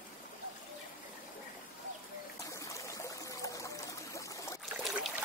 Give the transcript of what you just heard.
(no speech)